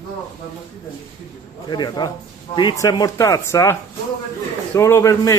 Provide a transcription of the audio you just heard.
È arrivata? Pizza e mortazza? Solo per te. Solo per me.